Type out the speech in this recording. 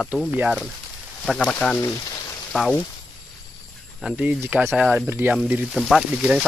Biar rekan-rekan tahu. Nanti jika saya berdiam diri di tempat, dikiranya.